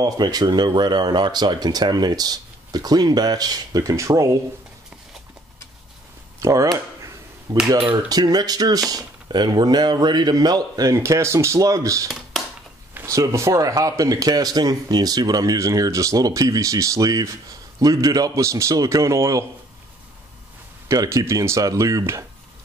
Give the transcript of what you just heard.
Off, make sure no red iron oxide contaminates the clean batch, the control. All right, we got our two mixtures, and we're now ready to melt and cast some slugs. So before I hop into casting, you can see what I'm using here, just a little PVC sleeve. Lubed it up with some silicone oil. Got to keep the inside lubed.